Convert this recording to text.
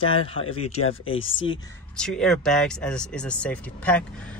Standard. However, you do have AC, 2 airbags, as is a safety pack.